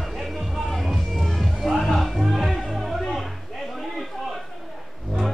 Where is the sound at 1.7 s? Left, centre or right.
Centre.